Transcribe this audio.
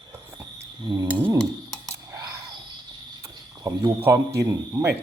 พร้อมอยู่พร้อมกิ๋น ไม่